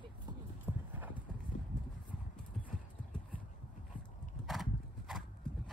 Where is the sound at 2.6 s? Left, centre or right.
Left.